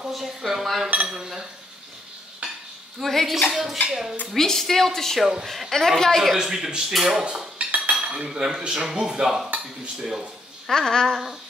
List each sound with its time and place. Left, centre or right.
0.1 s speech: centre
2.4 s stir: right
3.0 s speech: centre
4.3 s a woman's voice: centre
5.7 s a woman's voice: centre
6.3 s speech: centre
7.5 s cutlery: right
8.3 s speech: centre
10.7 s a woman's voice: centre